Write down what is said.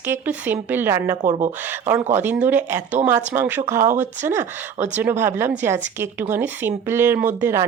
একটু সিম্পল রান্না করব, কারণ কদিন ধরে এত মাছ মাংস খাওয়া হচ্ছে না, ওর জন্য ভাবলাম যে আজকে একটুখানি সিম্পলের মধ্যে।